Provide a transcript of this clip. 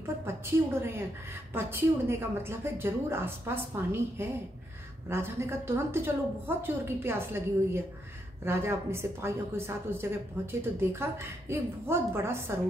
पर पक्षी उड़ रहे हैं। पक्षी उड़ने का मतलब है जरूर आसपास पानी है। राजा ने कहा तुरंत चलो, बहुत जोर की प्यास लगी हुई है। राजा अपने सिपाहियों के साथ उस जगह पहुंचे तो देखा एक बहुत बड़ा सरोवर।